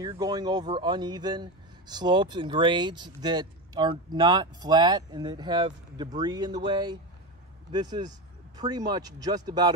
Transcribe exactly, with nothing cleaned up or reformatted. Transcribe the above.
You're going over uneven slopes and grades that are not flat and that have debris in the way. This is pretty much just about